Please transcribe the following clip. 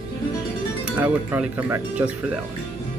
I would probably come back just for that one.